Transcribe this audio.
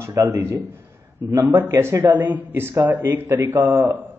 डाल दीजिए। नंबर कैसे डालें, इसका एक तरीका।